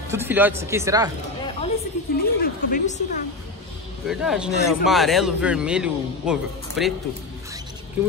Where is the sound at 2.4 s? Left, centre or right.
Left.